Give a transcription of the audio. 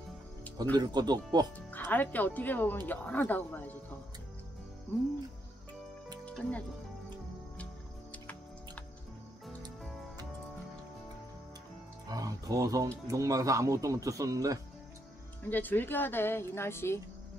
건드릴 것도 없고. 가을 때 어떻게 보면 연하다고 봐야지 더. 끝내줘. 아, 더워서 농막에서 아무것도 못했었는데. 이제 즐겨야 돼, 이 날씨.